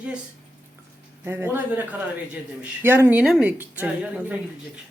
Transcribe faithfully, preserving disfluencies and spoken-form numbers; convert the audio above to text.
Evet. Ona göre karar vereceğiz demiş. Yarın yine mi gidecek? Ha, yarın yine gidecek.